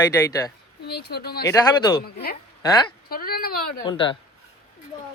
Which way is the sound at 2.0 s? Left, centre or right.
Left.